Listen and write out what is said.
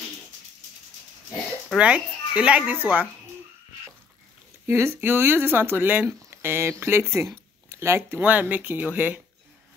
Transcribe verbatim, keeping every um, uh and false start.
Right? You like this one? You use, you use this one to learn uh, plaiting, like the one I make in your hair.